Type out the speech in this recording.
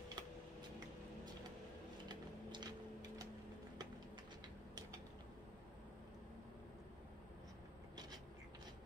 (no speech)